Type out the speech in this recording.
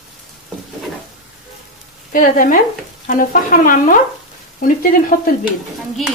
كده تمام. هنرفعها من على النار ونبتدي نحط البيض. هنجيب.